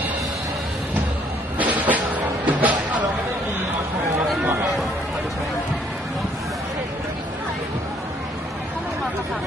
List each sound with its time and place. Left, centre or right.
1.6 s music: right